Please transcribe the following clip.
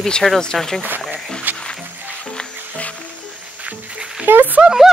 Baby turtles don't drink water. There's some